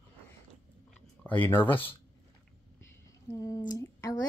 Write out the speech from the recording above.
Are you nervous? A little.